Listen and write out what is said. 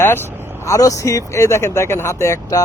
আরো ছিপ, এই দেখেন দেখেন হাতে একটা।